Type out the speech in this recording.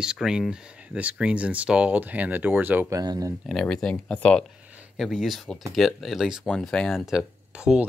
The screen's installed and the door's open and everything. I thought it'd be useful to get at least one fan to pull.